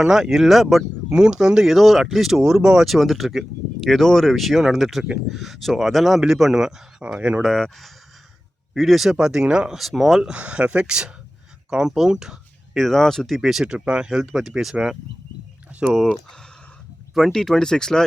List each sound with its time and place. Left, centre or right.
0.0 s speech: centre
1.1 s speech: centre
2.8 s speech: centre
7.2 s speech: centre
7.4 s speech: centre
9.1 s speech: centre
9.7 s speech: centre
10.3 s speech: right
12.7 s speech: centre
13.7 s speech: centre
15.7 s a sound: centre
17.2 s speech: centre